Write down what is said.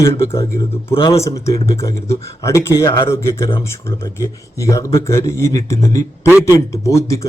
ಹೇಳಬೇಕಾಗಿರೋದು, ಪುರಾವೆ ಸಮೇತ ಹೇಳಬೇಕಾಗಿರೋದು ಅಡಿಕೆಯ ಆರೋಗ್ಯಕರ ಅಂಶಗಳ ಬಗ್ಗೆ. ಈಗ ಆಗಬೇಕಾದ್ರೆ ಈ ನಿಟ್ಟಿನಲ್ಲಿ ಪೇಟೆಂಟ್ ಬೌದ್ಧಿಕ.